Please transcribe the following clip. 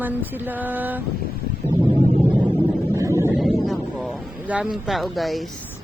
Man sila. Ay, nako. Ang daming tao, guys.